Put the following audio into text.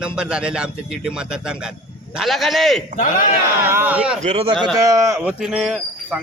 Number झालेला आमच्या शिर्डी मतदारसंघात. झाला का नाही? विरोधकाच्या वतीने.